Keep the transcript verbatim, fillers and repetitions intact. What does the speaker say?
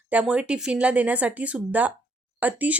त्यामुळे टिफिनला देण्यासाठी सुद्धा अतिशय.